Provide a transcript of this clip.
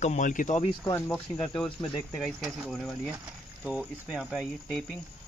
कमाल की। तो अभी इसको अनबॉक्सिंग करते हैं और इसमें देखते हैं गाइस कैसी होने वाली है। तो इसमें यहाँ पे आई है टेपिंग।